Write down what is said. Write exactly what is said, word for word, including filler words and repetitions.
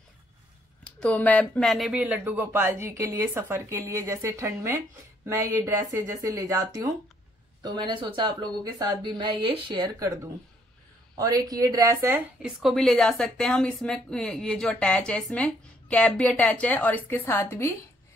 तो मैं मैंने भी लड्डू गोपाल जी के लिए सफर के लिए जैसे ठंड में मैं ये ड्रेस जैसे ले जाती हूँ, तो मैंने सोचा आप लोगों के साथ भी मैं ये शेयर कर दूं। और एक ये ड्रेस है, इसको भी ले जा सकते हैं हम। इसमें ये जो अटैच है, इसमें कैप भी अटैच है और इसके साथ भी।